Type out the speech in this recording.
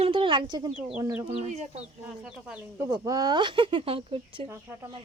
মতো লাগছে কিন্তু অন্যরকম। ও বাবা করছে।